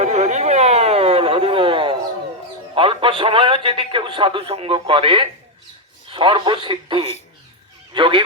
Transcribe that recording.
অল্প সময়ও যদি কেউ সাধু সঙ্গ করে সর্বসিদ্ধি। যোগী।